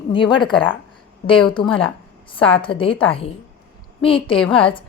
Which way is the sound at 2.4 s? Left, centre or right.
Centre.